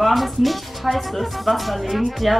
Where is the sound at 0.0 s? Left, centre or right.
Centre.